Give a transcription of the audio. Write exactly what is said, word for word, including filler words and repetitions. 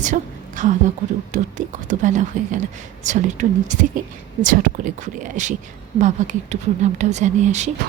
খাওয়া দাওয়া করে উঠতে উঠতেই কত বেলা হয়ে গেল। চলো একটু নিচ থেকে ঝট করে ঘুরে আসি, বাবাকে একটু প্রণামটাও জানিয়ে আসি।